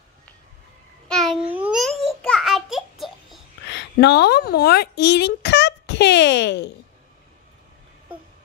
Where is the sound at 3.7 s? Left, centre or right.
Left.